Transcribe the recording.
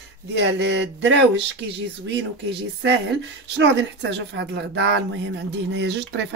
ديال الدراوش، كيجي زوين وكيجي ساهل. شنو غادي نحتاجو في هذا الغداء؟ المهم عندي هنايا جوج طريفات.